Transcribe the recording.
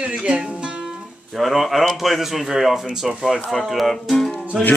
Do it again. Yeah, I don't play this one very often, so I'll probably fuck it up.